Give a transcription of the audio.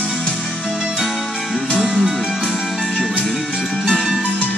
Your local radar showing any precipitation.